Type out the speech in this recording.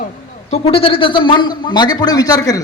तो कुठेतरी त्याचं मन मागे पुढे विचार करेल.